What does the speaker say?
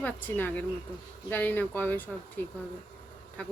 পাচ্ছি না আগের মতো, জানি না কবে সব ঠিক হবে। ঠাকুর।